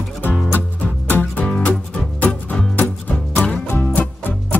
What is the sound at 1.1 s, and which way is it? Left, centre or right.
Music, left.